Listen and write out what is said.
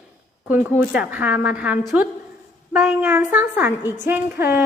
คุณครูจะพามาทำชุด ใบงานสร้างสรรค์อีกเช่นเค